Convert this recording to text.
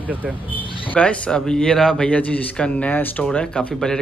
करते हैं। गाइस अभी ये रहा भैया जी जिसका नया स्टोर है, काफ़ी बड़े।